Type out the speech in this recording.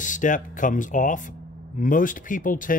Step comes off. Most people tend